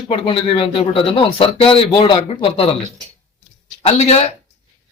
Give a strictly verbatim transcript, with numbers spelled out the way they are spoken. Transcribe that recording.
ಪಡ್ಕೊಂಡಿದೀವಿ ಅಂತ ಹೇಳ್ಬಿಟ್ಟು ಅದನ್ನ ಒಂದು ಸರ್ಕಾರಿ ಬೋರ್ಡ್ ಹಾಕ್ಬಿಟ್ಟು ಬರ್ತಾರಲ್ಲಿ. ಅಲ್ಲಿಗೆ.